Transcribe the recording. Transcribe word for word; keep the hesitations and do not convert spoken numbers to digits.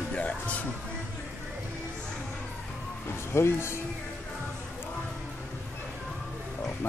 We got these hoodies. Oh,